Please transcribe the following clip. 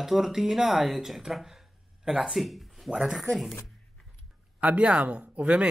Tortina, eccetera. Ragazzi, guardate che carini. Abbiamo ovviamente.